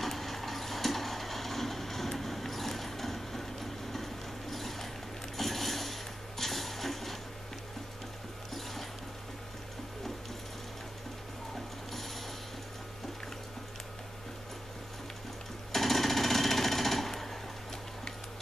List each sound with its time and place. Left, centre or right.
0.0 s a sound: centre
11.5 s mechanisms: centre
15.7 s jackhammer: centre